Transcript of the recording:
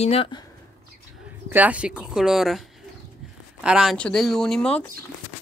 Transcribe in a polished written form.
Classico colore arancio dell'Unimog.